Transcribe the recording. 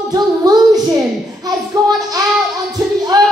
Delusion has gone out onto the earth.